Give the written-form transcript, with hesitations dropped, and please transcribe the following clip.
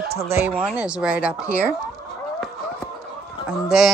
Tolay one is right up here. And then